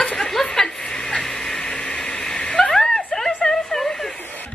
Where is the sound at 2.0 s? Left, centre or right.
Centre.